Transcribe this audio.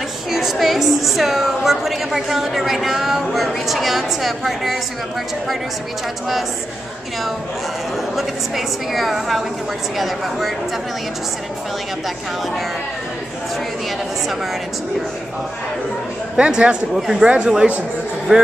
A huge space, so we're putting up our calendar right now. We're reaching out to partners. We want partners to reach out to us, you know, look at the space, figure out how we can work together. But we're definitely interested in filling up that calendar through the end of the summer and into the early fall. Fantastic. Well, congratulations. It's a very